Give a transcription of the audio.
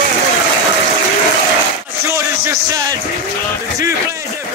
As Jordan's just said, the two players that